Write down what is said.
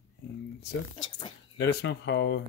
And so let us know how